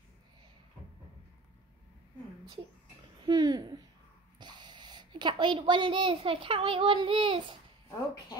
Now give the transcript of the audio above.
I can't wait what it is. I can't wait what it is. Okay.